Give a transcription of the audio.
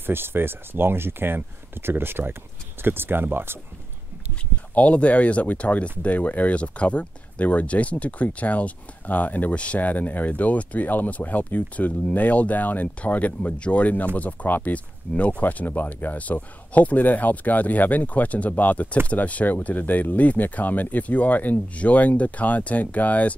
Fish's face as long as you can to trigger the strike. Let's get this guy in the box. All of the areas that we targeted today were areas of cover. They were adjacent to creek channels, and there were shad in the area. Those three elements will help you to nail down and target majority numbers of crappies, no question about it, guys. So hopefully that helps, guys. If you have any questions about the tips that I've shared with you today, leave me a comment. If you are enjoying the content, guys,